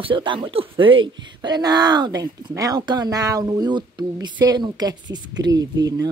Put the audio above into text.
O seu tá muito feio. Falei, não, dentista, mas é um canal no YouTube, você não quer se inscrever, não.